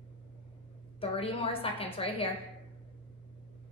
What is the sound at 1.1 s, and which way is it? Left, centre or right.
A woman's voice, centre.